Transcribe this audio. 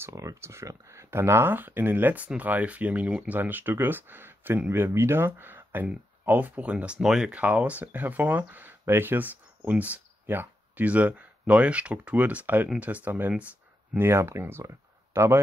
Zurückzuführen. Danach, in den letzten 3, 4 Minuten seines Stückes, finden wir wieder einen Aufbruch in das neue Chaos hervor, welches uns ja diese neue Struktur des Alten Testaments näher bringen soll. Dabei